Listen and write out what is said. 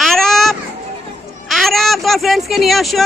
আরাব, আরাব, তোমার ফ্রেন্ডসকে নিয়ে আসো।